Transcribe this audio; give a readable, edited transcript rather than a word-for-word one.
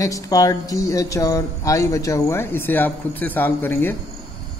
Next part G H और आई बचा हुआ है, इसे आप खुद से सॉल्व करेंगे।